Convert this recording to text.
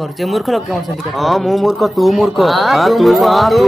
କରୁଛି? ମୂର୍ଖ ଲୋକ କଣ ସେମିତି? ହଁ, ମୁଁ ମୂର୍ଖ, ତୁ ମୂର୍ଖ। ହଁ, ତୁ, ହଁ, ତୁ।